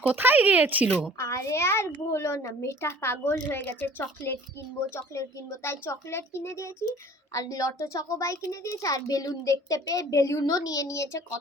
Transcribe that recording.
কোথায় গিয়েছিল? আরে আর বলো না, মেয়েটা পাগল হয়ে গেছে, চকলেট কিনবো চকলেট কিনবো, তাই চকলেট কিনে দিয়েছি, আর লটো চকোবাই কিনে দিয়েছি, আর বেলুন দেখতে পেয়ে বেলুনও নিয়ে নিয়েছে।